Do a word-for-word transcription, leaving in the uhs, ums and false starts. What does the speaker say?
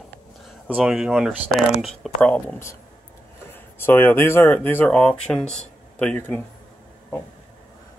As long as you understand the problems. So yeah, these are these are options that you can. Oh,